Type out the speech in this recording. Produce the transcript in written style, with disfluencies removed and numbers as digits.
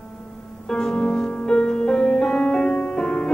(no speech)